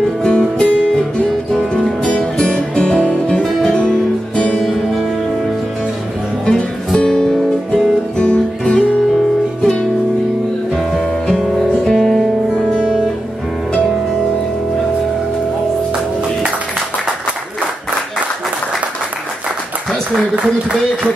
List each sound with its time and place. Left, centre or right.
0.0 s music: left
2.0 s music: left
4.6 s music: centre
6.5 s music: centre
8.2 s music: left
11.9 s music: centre
12.5 s music: centre